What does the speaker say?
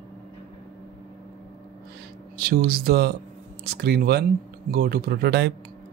Choose the screen 1, go to prototype.